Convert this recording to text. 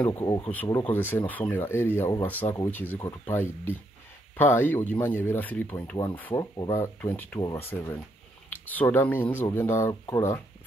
Osobole okukozesa eno formula, area over circle, which is equal to pi d. Pi ogimanyi ebeera 3.14 oba 22 over 7. So that means ogenda kukola.